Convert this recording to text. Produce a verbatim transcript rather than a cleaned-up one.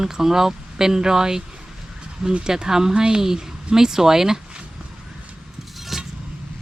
ของเราเป็นรอย มันจะทำให้ไม่สวยนะ